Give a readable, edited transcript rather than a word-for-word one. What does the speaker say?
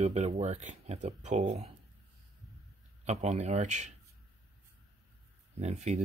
Do a bit of work. You have to pull up on the arch and then feed